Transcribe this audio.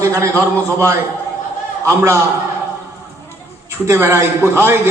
সেখানে ধর্মসভায় আমরা ছুটে বেড়াই, কোথায়।